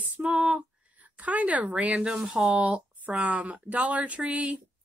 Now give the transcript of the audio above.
Small, kind of random haul from Dollar Tree.